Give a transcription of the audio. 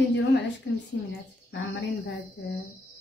نديرهم على شكل مسيمنات معمرين بهاد.